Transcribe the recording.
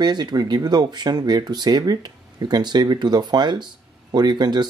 Page, it will give you the option where to save it. You can save it to the files, or you can just